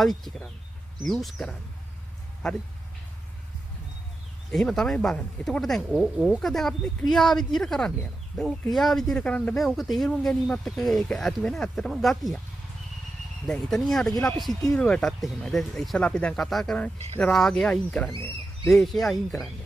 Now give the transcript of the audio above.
පාවිච්චි කරන්න, යූස් කරන්න. හරි? එහෙම තමයි බලන්නේ. එතකොට දැන් ඕක දැන් අපි මේ ක්‍රියා විදිහට කරන්න යනවා. දැන් ඕක ක්‍රියා විදිහට කරන්න බෑ. ඕක තේරුම් ගැනීමත් එක්ක ඒක ඇති වෙන ඇත්තටම ගතියක්. දැන් එතනින් එහාට ගිහලා අපි සිතිවිලි වලටත් එහෙමයි. දැන් ඉස්සලා අපි දැන් කතා කරන්නේ රාගය අයින් කරන්න යනවා. ද්වේෂය අයින් කරන්න යනවා.